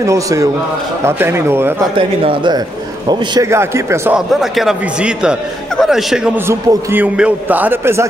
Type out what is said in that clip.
Terminou o seu. Já terminou, né? Tá terminando, é. Vamos chegar aqui, pessoal, dando aquela visita. Agora chegamos um pouquinho meio tarde, apesar